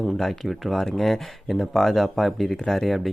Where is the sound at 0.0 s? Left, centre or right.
Centre.